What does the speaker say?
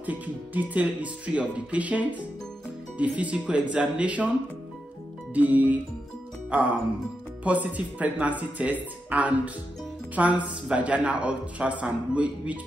Taking detailed history of the patient, the physical examination, the positive pregnancy test, and transvaginal ultrasound, which